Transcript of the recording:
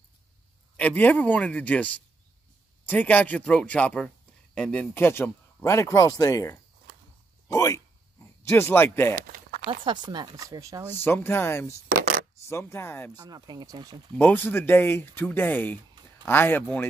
Have you ever wanted to just take out your throat chopper and then catch them right across the air? Hoi! Just like that. Let's have some atmosphere, shall we? Sometimes. I'm not paying attention. Most of the day today, I have wanted.